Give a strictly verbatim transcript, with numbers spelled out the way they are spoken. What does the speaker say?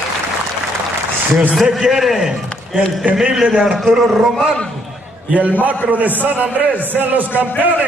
Si usted quiere que el temible de Arturo Román y el Macro de San Andrés sean los campeones.